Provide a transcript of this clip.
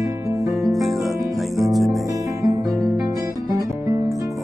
Ridderen ringede tilbage. Du.